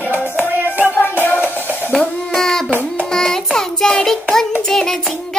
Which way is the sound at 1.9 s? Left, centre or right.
Centre.